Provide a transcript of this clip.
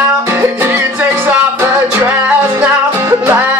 He takes off her dress now.